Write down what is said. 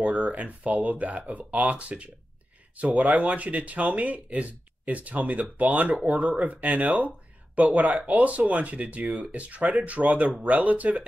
Order and follow that of oxygen. So what I want you to tell me is tell me the bond order of NO, but what I also want you to do is try to draw the relative